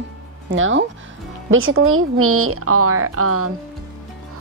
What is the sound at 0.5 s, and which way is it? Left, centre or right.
A woman's voice, right.